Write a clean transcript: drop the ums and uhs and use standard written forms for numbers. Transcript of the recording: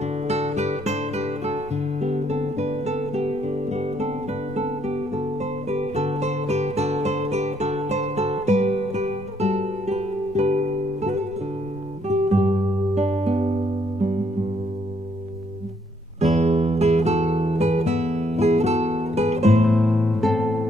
(no speech)